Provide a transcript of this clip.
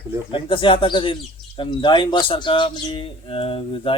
कारण कसं आहे आता कसं आहे, कारण डाळिंबासारखा म्हणजे.